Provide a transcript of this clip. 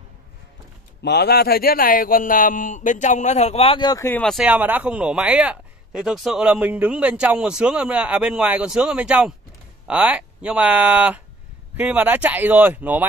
Mở ra thời tiết này còn bên trong nói thật các bác nhá, khi mà xe mà đã không nổ máy á, thì thực sự là mình đứng bên trong còn sướng hơn, bên ngoài còn sướng hơn bên trong. Đấy, nhưng mà khi mà đã chạy rồi, nổ máy.